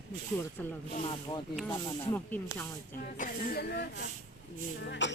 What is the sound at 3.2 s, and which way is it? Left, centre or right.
Speech, left.